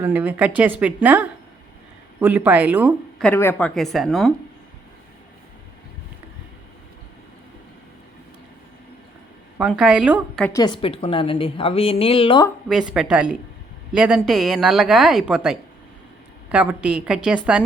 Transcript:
Cut చేసి పెట్టిన ఉల్లిపాయలు, కరివేపాకు వేసాను. వంకాయలు కట్ చేసి పెట్టుకున్నానండి. అవి నీళ్ళలో వేసి పెట్టాలి, లేదంటే నల్లగా అయిపోతాయి. కాబట్టి కట్ చేస్తాను.